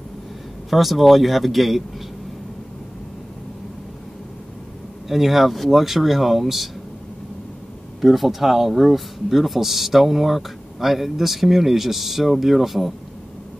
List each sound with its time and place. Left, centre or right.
0.7 s speech: centre
5.0 s speech: centre
8.0 s speech: centre